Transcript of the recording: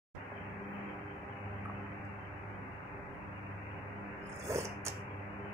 (no speech)